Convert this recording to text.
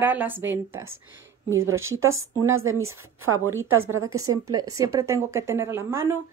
Las ventas. Mis brochitas, unas de mis favoritas, ¿verdad? Que siempre, siempre tengo que tener a la mano.